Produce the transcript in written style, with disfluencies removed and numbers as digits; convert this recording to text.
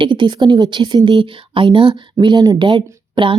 ఇంటికి తీసుకొని వచ్చేసింది. అయినా వీళ్ళను డాడ్ ప్రాణ.